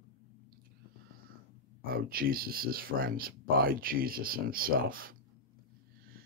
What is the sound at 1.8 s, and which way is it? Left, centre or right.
Speech, right.